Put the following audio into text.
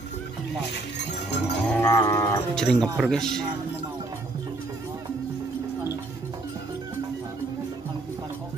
Jering ngeber, guys.